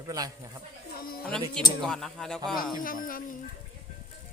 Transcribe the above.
ไม่เป็นไรนะครับ เอาน้ำจิ้มก่อนนะคะ แล้วก็ งำงำ